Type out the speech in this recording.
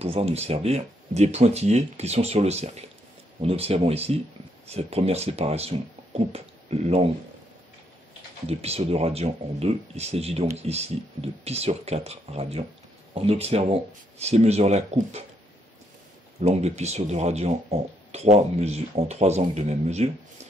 Pouvoir nous servir des pointillés qui sont sur le cercle. En observant ici, cette première séparation coupe l'angle de pi sur 2 radians en deux. Il s'agit donc ici de pi sur 4 radians. En observant ces mesures-là coupent l'angle de pi sur 2 radians en trois angles de même mesure.